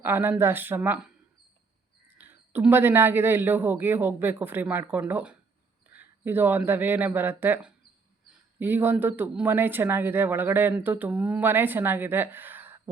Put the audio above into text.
ಆನಂದಾಶ್ರಮ. ತುಂಬ ದಿನ ಆಗಿದೆ ಇಲ್ಲೂ ಹೋಗಬೇಕು ಫ್ರೀ ಮಾಡಿಕೊಂಡು. ಇದು ಆನ್ the ವೇನೇ ಬರುತ್ತೆ. ಈಗಂತೂ ತುಂಬಾ ಚೆನ್ನಾಗಿದೆ, ಒಳಗಡೆ ಅಂತೂ ತುಂಬಾ ಚೆನ್ನಾಗಿದೆ.